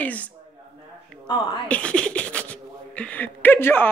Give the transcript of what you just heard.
Eyes. Oh, eyes. Good job.